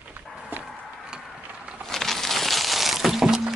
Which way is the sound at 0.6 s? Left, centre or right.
Centre.